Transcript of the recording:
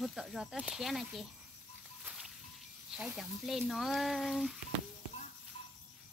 Hỗ trợ rồi tao xe này chị. Sẽ chậm lên nó.